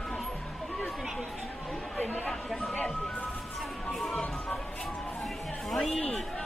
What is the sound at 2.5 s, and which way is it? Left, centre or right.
Music, centre.